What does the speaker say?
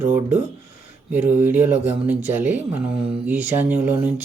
Road మీరు వీడియోలో గమనించాలి. మనం ఈశాన్యంలో నుంచి.